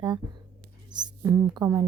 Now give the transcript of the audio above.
একটা কমেন্ট।